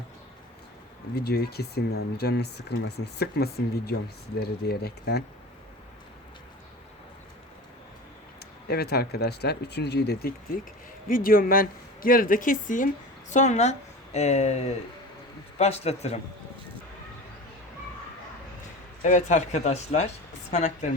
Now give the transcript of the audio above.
Videoyu keseyim yani, canınız sıkılmasın, sıkmasın videom sizlere diyerekten. Evet arkadaşlar, üçüncüyü de diktik. Videomu ben yarıda keseyim, sonra başlatırım. Evet arkadaşlar, ıspanaklarımı